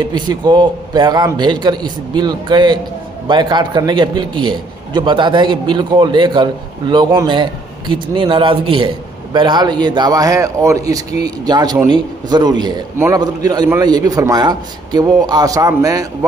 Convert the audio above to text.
JPC को पैगाम भेजकर इस बिल के बायकाट करने की अपील की है, जो बताता है कि बिल को लेकर लोगों में कितनी नाराज़गी है। बहरहाल ये दावा है और इसकी जांच होनी ज़रूरी है। मौलाना बदरुद्दीन अजमल ने यह भी फरमाया कि वो आसाम में।